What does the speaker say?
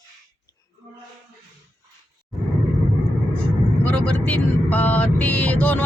बरोबर 3 ती 2.